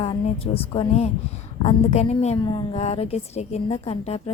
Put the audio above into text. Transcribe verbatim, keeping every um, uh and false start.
అన్నీ చూసుకొని, అందుకని మేము ఇంకా ఆరోగ్యశ్రీ కింద కంటి ఆపరేషన్.